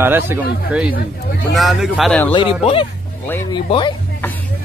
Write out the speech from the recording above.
That shit gonna be crazy. But nah, nigga. Tight end lady boy? Lady boy?